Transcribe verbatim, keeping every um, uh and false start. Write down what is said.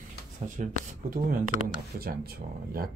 사실 후두부 면적은 나쁘지 않죠. 약.